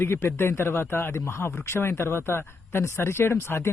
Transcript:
పెరిగి పెద్ద అయిన తర్వాత, అది మహావృక్షమైన తర్వాత దాన్ని సరిచేయడం సాధ్యం.